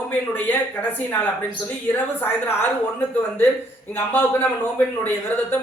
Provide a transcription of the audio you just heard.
நோம்பினுடைய கடைசி நாள் அப்படின்னு சொல்லி இரவு சாயந்தரம் 6:01 வந்து எங்க அம்மாவுக்கு நம்ம நோம்பினுடைய விரதத்தை.